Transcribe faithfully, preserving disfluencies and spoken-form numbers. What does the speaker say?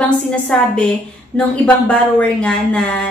Sinasabi ng ibang borrower nga na.